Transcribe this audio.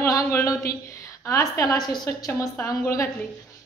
आंघोळ नव्हती. आज त्याला अशी स्वच्छ मस्त आंघोळ घातली.